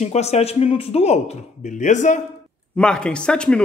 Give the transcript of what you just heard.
5 a 7 minutos do outro, beleza? Marquem 7 minutos.